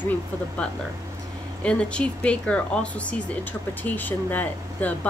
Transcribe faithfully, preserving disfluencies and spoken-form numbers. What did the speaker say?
Dream for the butler. And the chief baker also sees the interpretation that the